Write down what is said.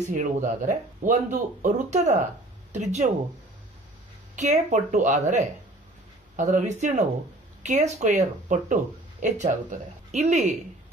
ಹೇಳುವುದಾದರೆ, ಒಂದು ವೃತ್ತದ ತ್ರಿಜ್ಯವು ಕೆ ಪಟ್ಟು ಆದರೆ ಅದರ ವಿಸ್ತೀರ್ಣವು ಕೆ ಸ್ಕ್ವೇರ್ ಪಟ್ಟು ಹೆಚ್ಚಾಗುತ್ತದೆ. ಇಲ್ಲಿ.